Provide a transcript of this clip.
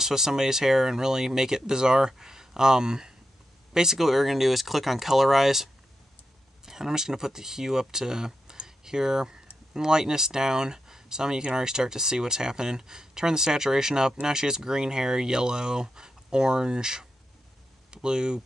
With somebody's hair and really make it bizarre. Basically what we're going to do is click on Colorize, and I'm just going to put the hue up to here and lightness down. Some of you can already start to see what's happening. Turn the saturation up. Now she has green hair, yellow, orange, blue.